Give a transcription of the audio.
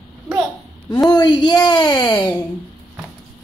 B. Muy bien.